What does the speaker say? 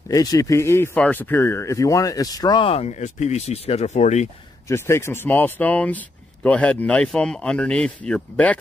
HDPE, far superior. If you want it as strong as PVC Schedule 40, just take some small stones, go ahead and knife them underneath your back.